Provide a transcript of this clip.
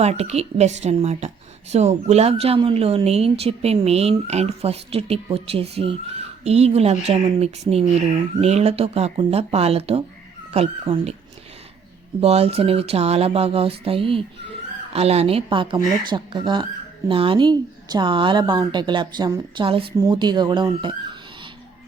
వాటికి బెస్ట్ అనమాట. సో గులాబ్ జామున్లో నేను చెప్పే main and first tip వచ్చేసి ఈ గులాబ్ జామున్ మిక్స్ని మీరు నీళ్లతో కాకుండా పాలతో కలుపుకోండి. బాల్స్ అనేవి చాలా బాగా వస్తాయి. అలానే పాకంలో చక్కగా నాని చాలా బాగుంటాయి గులాబ్ జామున్, చాలా స్మూతీగా కూడా ఉంటాయి.